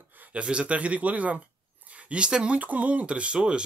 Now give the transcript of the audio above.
E às vezes até ridicularizamos. E isto é muito comum entre as pessoas.